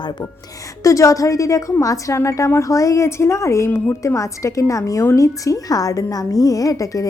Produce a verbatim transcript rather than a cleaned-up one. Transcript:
পারবো। তো যথারীতি দেখো মাছ রান্নাটা আমার হয়ে গেছিলো, আর এই মুহূর্তে মাছটাকে নামিয়েও নিচ্ছি, আর নামিয়ে এটাকে।